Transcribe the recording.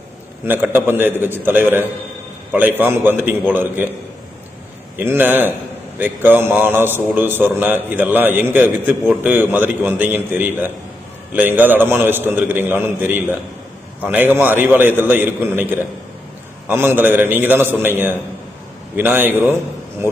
என்ன கட்ட பஞ்சாயத்து கட்சி தலைவரே, பழைய ஃபார்முக்கு வந்துட்டீங்க போல இருக்கு. என்ன வெக்கா, மானம், சூடு, சொர்ண இதெல்லாம் எங்கே விற்று போட்டு மதுரைக்கு வந்தீங்கன்னு தெரியல. இல்லை எங்காவது அடமானம் வச்சுட்டு வந்திருக்கிறீங்களான்னு தெரியல. அநேகமாக அறிவாலயத்தில் தான் இருக்குன்னு நினைக்கிறேன். ஆமாங்க தலைவரே, நீங்கள் தானே சொன்னீங்க விநாயகரும்.